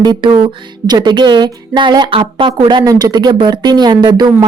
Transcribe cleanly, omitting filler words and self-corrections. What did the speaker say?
ಬಂದಿತ್ತು. ಜೊತೆಗೆ ನಾಳೆ ಅಪ್ಪ ಕೂಡ ನನ್ನ ಜೊತೆಗೆ ಬರ್ತೀನಿ ಅಂದದ್ದು.